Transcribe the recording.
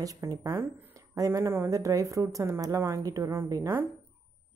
பண்ணிப்பேன். அதே மாதிரி நம்ம வந்து ட்ரை ஃப்ரூட்ஸ் அந்த மாதிரிலாம் வாங்கிட்டு வரோம் அப்படின்னா.